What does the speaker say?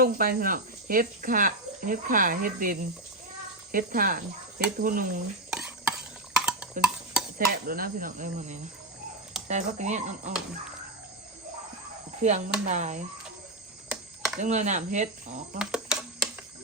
ลงไปพี่น้อง เห็ดข่า เห็ดข่า เห็ดดิน เห็ดถ่าน เห็ดหูหนู เป็นแซ่บเลยนะพี่น้องเอ้ย มื้อนี้นะ ใส่ผักกะแยงอ่อนๆ เครื่องมันหลาย จักหน่อยน้ำเห็ดออกเนาะ